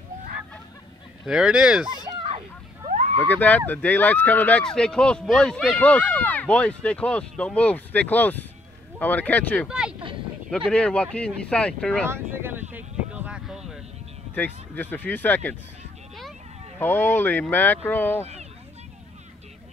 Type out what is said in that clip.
There it is. Look at that. The daylight's coming back. Stay close, boys. Stay close. Boys, stay close. Don't move. Stay close. I'm going to catch you. Look at here, Joaquin, Isai, turn around. How long is it going to take to go back over? It takes just a few seconds. Holy mackerel.